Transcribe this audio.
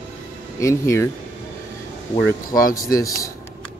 In here where it clogs this.